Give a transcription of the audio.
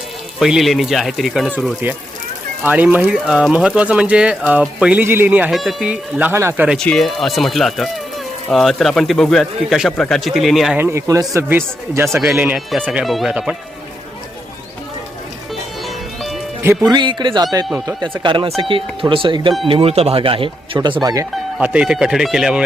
पहिली लेणी जी आहे ती इकडनं सुरू होती आहे. आणि महत्त्वाचं म्हणजे पहिली जी लेणी आहे तर ती लहान आकाराची आहे असं म्हटलं जातं. तर आपण ती बघूयात की कशा प्रकारची ती लेणी आहे आणि एकूणच 26 ज्या सगळ्या लेण्या आहेत त्या सगळ्या बघूयात आपण. हे पूर्वी इकडे जाता येत नव्हतं, त्याचं कारण असं की थोडंसं एकदम निमुळता भाग आहे, छोटासा भाग आहे. आता इथे कठडे केल्यामुळे.